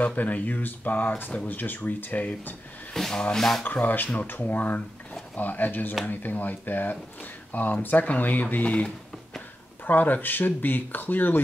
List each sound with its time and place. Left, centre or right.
0.0 s speech: left
2.9 s speech: centre
3.6 s speech: left
9.8 s speech: left